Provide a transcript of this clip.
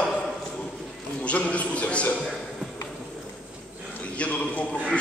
Ну, вже не дискусія, все. Є додаткова пропозиція.